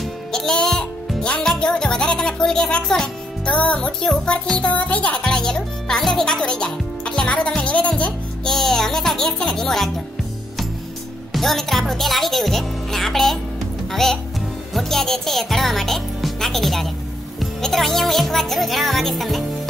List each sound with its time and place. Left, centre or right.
0.0 s music: centre
4.1 s a child's voice: centre
7.9 s speech: centre
11.3 s speech: centre